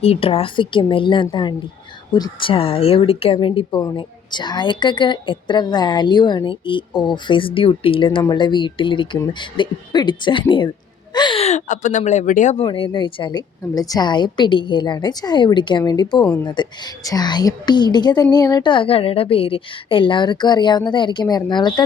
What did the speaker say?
ഈ ട്രാഫിക്കും എല്ലാം താണ്ടി ഒരു ചായ കുടിക്കാൻ വേണ്ടി പോണേ. ചായക്കൊക്കെ എത്ര വാല്യൂ ആണ് ഈ ഓഫീസ് ഡ്യൂട്ടിയിൽ നമ്മളുടെ വീട്ടിലിരിക്കുമ്പോൾ. ഇത് പിടിച്ചാനേ അത്. അപ്പം നമ്മൾ എവിടെയാണ് പോണേന്ന് വെച്ചാൽ നമ്മൾ ചായപ്പീടികയിലാണ് ചായ കുടിക്കാൻ വേണ്ടി പോകുന്നത്. ചായപ്പീടിക തന്നെയാണ് കേട്ടോ ആ കടയുടെ പേര്. എല്ലാവർക്കും അറിയാവുന്നതായിരിക്കും. എറണാകുളത്ത്.